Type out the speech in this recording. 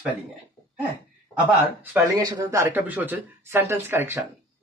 স্পেলিংয়ে। হ্যাঁ, আবার স্পেলিংয়ের সাথে সাথে আরেকটা বিষয় হচ্ছে সেন্টেন্স কারেকশন।